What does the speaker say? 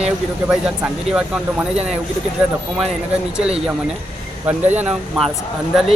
એવું કીધું કે ભાઈ, જરાક શાંતિથી વાત કરો. તો મને છે ને એવું કીધું કે જરા ધક્કો મારે, એને નીચે લઈ ગયા મને. અંદર છે ને માર અંદર લઈ.